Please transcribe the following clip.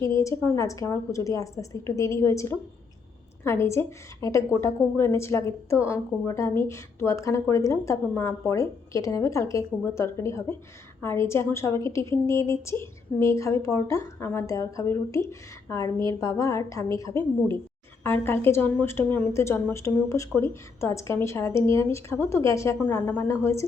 দিয়েছে, কারণ আজকে আমার পুজো দিয়ে আস্তে আস্তে একটু দেরি হয়েছিল। আর এই যে একটা গোটা কুমড়ো এনেছিল আগে, তো কুমড়োটা আমি দুয়াতখানা করে দিলাম, তারপর মা পরে কেটে নেবে, কালকে কুমড়োর তরকারি হবে। আর এই যে এখন সবাইকে টিফিন দিয়ে দিচ্ছি, মেয়ে খাবে পরোটা, আমার দেওর খাবে রুটি, আর মেয়ের বাবা আর ঠাম্মি খাবে মুড়ি। আর কালকে জন্মাষ্টমী, আমি তো জন্মাষ্টমী উপোস করি, তো আজকে আমি সারাদিন নিরামিষ খাবো। তো গ্যাসে এখন রান্নাবান্না হয়েছে।